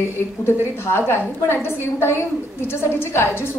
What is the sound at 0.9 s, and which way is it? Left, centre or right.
A woman's voice, left.